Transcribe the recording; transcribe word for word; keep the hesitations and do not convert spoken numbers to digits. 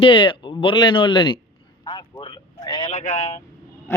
అంటే బుర్రలేని వాళ్ళని. ఆ, గొర్రెలు ఎలాగా?